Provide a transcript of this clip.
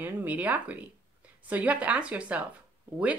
Mediocrity. So you have to ask yourself, which